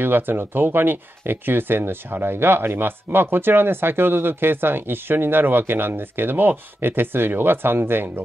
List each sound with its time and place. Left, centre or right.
0.0 s speech: right